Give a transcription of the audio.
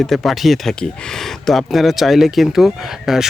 পাঠিয়ে থাকি। তো আপনারা চাইলে কিন্তু।